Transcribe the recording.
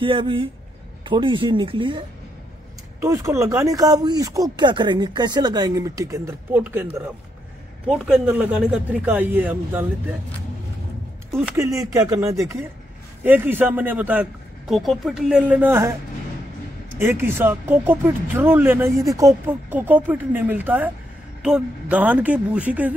ये अभी थोड़ी सी निकली है, तो इसको लगाने का अब इसको क्या करेंगे, कैसे लगाएंगे मिट्टी के अंदर, पोट के अंदर। हम पोट के अंदर लगाने का तरीका ये हम जान लेते हैं। तो उसके लिए क्या करना है, देखिए एक हिस्सा मैंने बताया कोकोपिट ले लेना है, एक हिस्सा कोकोपिट जरूर लेना है। यदि कोकोपिट नहीं मिलता है तो धान की भूसी के